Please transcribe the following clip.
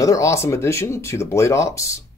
Another awesome addition to the BladeOps